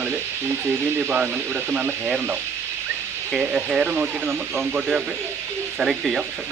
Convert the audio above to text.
ഈ ചെവിന്റെ ഭാഗങ്ങൾ ഇവിടെയൊക്കെ നല്ല ഹെയർ ഉണ്ടാവും. ഹെയർ നോക്കിയിട്ട് നമ്മൾ long coat select ചെയ്യാം. പക്ഷേ.